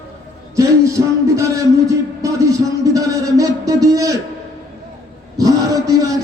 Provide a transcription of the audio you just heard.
যেই সংবিধানে মুজিববাদী সংবিধানের মধ্য দিয়ে ভারতীয়।